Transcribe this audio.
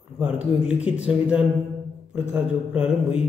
भारत को एक लिखित संविधान प्रथा जो प्रारंभ हुई।